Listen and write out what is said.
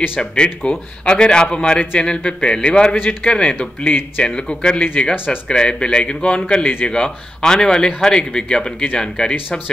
इस अपडेट को। अगर आप हमारे चैनल पे पहली बार विजिट कर रहे हैं तो प्लीज चैनल को कर लीजिएगा subscribe, bell icon को ऑन कर लीजिएगा आने वाले हर एक विज्ञापन की जानकारी सबसे।